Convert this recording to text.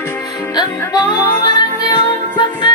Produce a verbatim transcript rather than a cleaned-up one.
Ang bunga ng iyong.